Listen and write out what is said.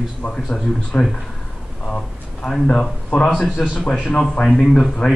Buckets as you described. And for us, it's just a question of finding the right